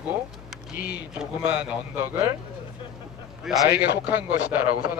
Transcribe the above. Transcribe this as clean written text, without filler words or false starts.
이 조그만 언덕을 나에게 속한 것이다라고 선언.